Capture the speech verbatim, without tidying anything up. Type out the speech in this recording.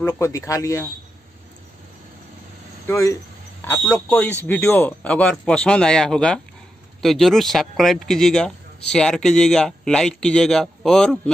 लोग को दिखा लिया। तो आप लोग को इस वीडियो अगर पसंद आया होगा तो ज़रूर सब्सक्राइब कीजिएगा, शेयर कीजिएगा, लाइक कीजिएगा और।